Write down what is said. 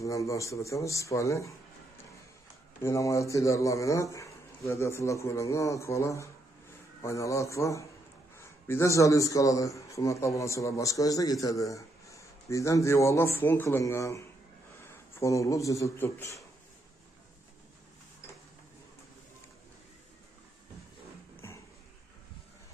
Bilan tanishtirib o'tamiz. Spalni. Bu oyoq tellari laminat, radiatorlar qo'yilgan, akvalar, aynalar akva. Bir de jalyuz qoladi. Hurmatli obunachilar, boshqa joyda ketadi. Bir yerdan devorlar fon qilingan. Fon urilib, tuzatilib turibdi.